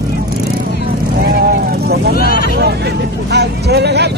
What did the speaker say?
สมน้ำหน้า เชิญเลยครับ